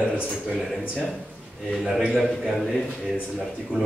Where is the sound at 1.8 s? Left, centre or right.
Centre.